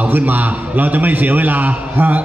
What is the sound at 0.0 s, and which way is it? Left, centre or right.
A man's voice, right.